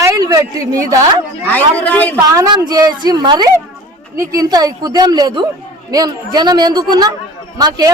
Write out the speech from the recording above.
Oil పెట్టి మీద స్నానం చేసి మరి నీకు ఇంత కుదేం లేదు. మేము జనం ఎందుకున్నాం? మాకేం.